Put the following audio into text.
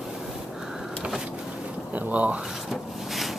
Yeah, well,